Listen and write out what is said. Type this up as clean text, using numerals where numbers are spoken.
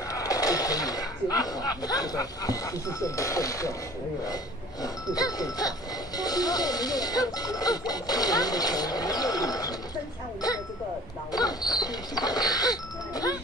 就可以减缓这个皮肤腺的症状，还有脑部的症状。那比如说我们用我们的食指这样吃我们的头，我们会增强我们的这个脑力。